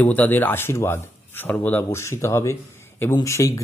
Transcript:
দেবতাদের আশীর্বাদ সর্বদা বর্ষিত হবে এবং সেই।